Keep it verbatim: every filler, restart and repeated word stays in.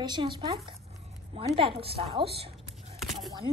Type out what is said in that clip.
Generations pack, one Battle Styles, and one.